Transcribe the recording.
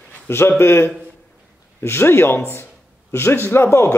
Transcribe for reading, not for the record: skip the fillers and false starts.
Żeby żyjąc, żyć dla Boga.